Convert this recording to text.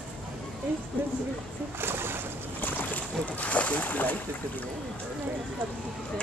Ist das witzig? Vielleicht ist ja.